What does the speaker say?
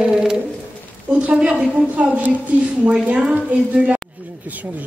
Au travers des contrats objectifs moyens et de la... Deuxième question.